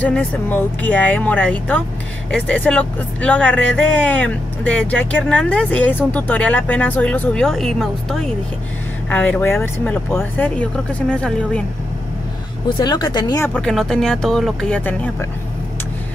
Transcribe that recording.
Un smokey eye moradito. Este se lo agarré de Jackie Hernández. Ella hizo un tutorial apenas hoy, lo subió y me gustó. Y dije, a ver, voy a ver si me lo puedo hacer. Y yo creo que sí me salió bien. Usé lo que tenía porque no tenía todo lo que ella tenía, pero.